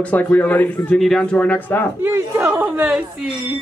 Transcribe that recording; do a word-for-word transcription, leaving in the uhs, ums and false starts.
Looks like we are ready to continue down to our next stop. You're so messy.